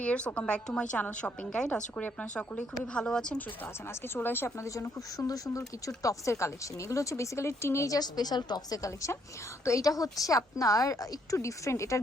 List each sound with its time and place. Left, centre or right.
0.0 s a woman's voice: centre
3.8 s speech: left
7.9 s a woman's voice: left
8.8 s a woman's voice: left